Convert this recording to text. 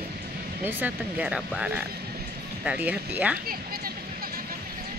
Nusa Tenggara Barat. Kita lihat ya.